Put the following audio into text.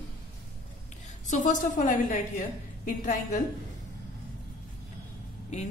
So first of all I will write here in triangle.